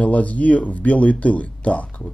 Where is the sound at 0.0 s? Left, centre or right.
Left.